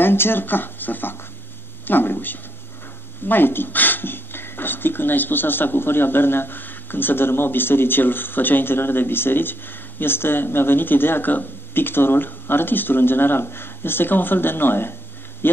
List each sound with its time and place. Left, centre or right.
0.0 s speech: left